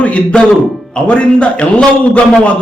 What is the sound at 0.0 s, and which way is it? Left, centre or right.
A man's voice, left.